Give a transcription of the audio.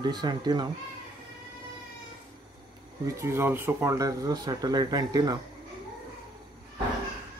Dish antenna, which is also called as a satellite antenna.